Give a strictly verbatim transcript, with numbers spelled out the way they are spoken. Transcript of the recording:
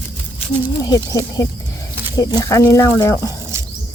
อืมเห็ดเห็ดเห็ด เห็ดนะคะอันนี้เน่าแล้ว